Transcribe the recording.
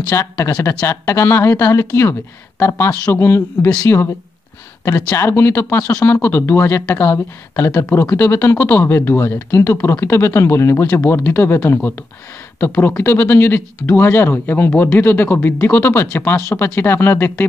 4 টাকা, সেটা 4 টাকা না হয়ে তাহলে কি হবে? তার 500 গুণ বেশি হবে। তাহলে 4 গুণিত 500 সমান কত? 2000 টাকা হবে। তাহলে তার প্রকৃত বেতন কত হবে? 2000। কিন্তু প্রকৃত বেতন বলেনি, বলছে বর্ধিত বেতন কত। তো প্রকৃত বেতন যদি 2000 হয় এবং বর্ধিত দেখো বৃদ্ধি কত পাচ্ছে? 500 পাচ্ছে, এটা আপনারা দেখতেই।